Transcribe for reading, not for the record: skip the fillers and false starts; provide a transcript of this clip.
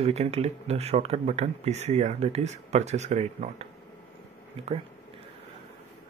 We can click the shortcut button PCR, that is purchase credit note. Okay.